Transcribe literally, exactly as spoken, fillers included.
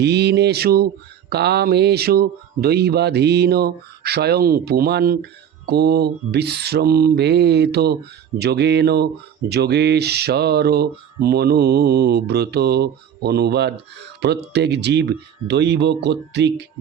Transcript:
ধীনেষু কামেষু দৈবাধীন স্বয়ং পুমান কো বিশ্রম্ভেত যোগেন যোগেশ্বর মনুব্রত। অনুবাদ: প্রত্যেক জীব দৈব কর্তৃক।